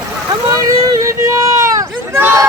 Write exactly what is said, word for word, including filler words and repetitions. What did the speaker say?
हमारी यूनियन।